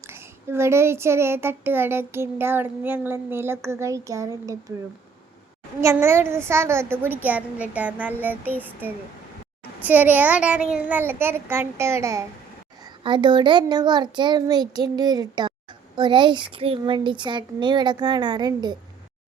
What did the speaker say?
ഇവിടെ ഒരു ചെറിയ തട്ടുകടയൊക്കെ ഉണ്ട്. അവിടെ നിന്ന് ഞങ്ങൾ എന്തെങ്കിലുമൊക്കെ കഴിക്കാറുണ്ട് എപ്പോഴും. ഞങ്ങൾ ഇവിടുന്ന് സർബത്ത് കുടിക്കാറുണ്ട് കേട്ടോ. നല്ല ടേസ്റ്റ്. ചെറിയ കടയാണെങ്കിലും നല്ല തിരക്കാണ് ട്ടോ ഇവിടെ. അതോട് തന്നെ കുറച്ച് നേരം വെയിറ്റ് ചെയ്യേണ്ടി വരും കേട്ടോ. ഒരു ഐസ്ക്രീം വണ്ടി ചേട്ടനെ ഇവിടെ കാണാറുണ്ട്.